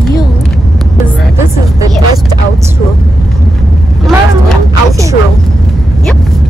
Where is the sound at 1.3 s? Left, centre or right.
Centre.